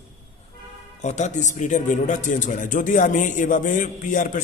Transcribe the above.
অর্থাৎ স্পিডের ভ্যালুটা চেঞ্জ হয় না। যদি আমি এভাবে পিআর।